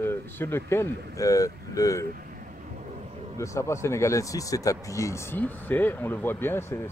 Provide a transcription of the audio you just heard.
Sur lequel le Saba sénégalensis s'est appuyé ici, c'est, on le voit bien, c'est